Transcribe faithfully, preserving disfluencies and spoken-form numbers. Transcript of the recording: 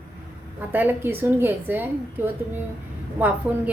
आता याला किसून घ्यायचं आहे किंवा तुम्ही वाफवून घ्या.